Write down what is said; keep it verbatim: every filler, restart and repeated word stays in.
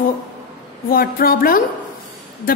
What problem? The